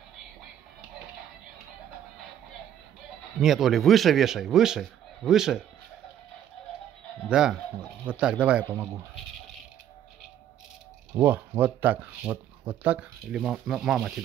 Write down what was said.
Нет, Оля, выше вешай, выше, выше. Да, вот так, давай я помогу. Во, вот так, вот так. Или мама тебе.